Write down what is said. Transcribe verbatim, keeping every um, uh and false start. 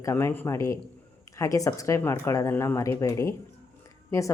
Comment ಮಾಡಿ, ಹಾಗೆ subscribe ಮಾಡ್ಕೊಳ್ಳೋದನ್ನು ಮರಿಬೇಡಿ. ನೀವು.